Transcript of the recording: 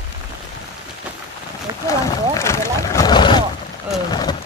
Để cứ làm cửa thì cái lấy. Ừ.